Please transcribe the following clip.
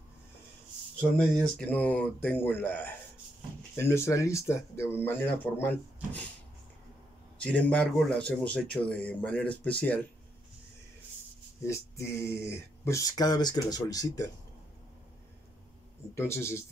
Son medidas que no tengo en nuestra lista de manera formal. Sin embargo, las hemos hecho de manera especial. Pues cada vez que las solicitan. Entonces,